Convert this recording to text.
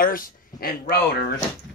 And rotors.